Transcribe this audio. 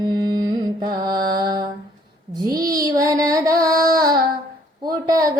ಜೀವನದ ಪುಟಗಳ.